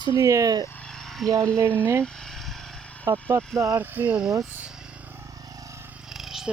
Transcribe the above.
Fasulye yerlerini patpatla arklıyoruz. İşte.